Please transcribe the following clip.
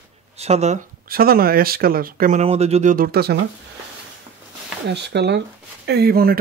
সাদা, সাদা না অ্যাশ কালার, ক্যামেরার মধ্যে যদিও ধরতেছে না, অ্যাশ কালার। এই মনিটর।